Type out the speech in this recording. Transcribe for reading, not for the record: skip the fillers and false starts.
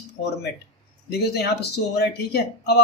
Format. देखिए दोस्तों यहाँ पे शो हो रहा है, ठीक है। अब।